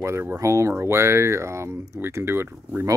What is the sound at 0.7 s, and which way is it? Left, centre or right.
Speech, right.